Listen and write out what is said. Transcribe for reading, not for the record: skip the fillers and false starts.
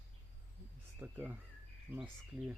Ось така на склі.